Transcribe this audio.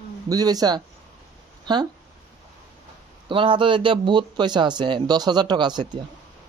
বুজি পাইছা? হা, তোমাৰ হাতত এতিয়া বহুত পইচা আছে, 10,000 টকা আছে এতিয়া।